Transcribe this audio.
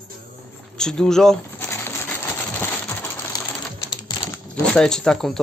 Czy dużo? Dostajecie taką to.